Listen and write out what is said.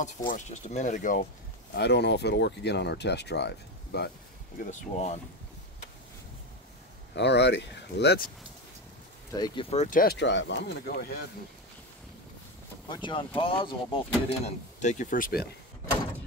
For us just a minute ago. I don't know if it'll work again on our test drive, but look at the Swan. Alrighty, let's take you for a test drive. I'm going to go ahead and put you on pause, and we'll both get in and take you for a spin.